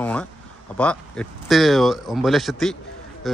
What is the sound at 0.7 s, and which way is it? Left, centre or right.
Speech, centre.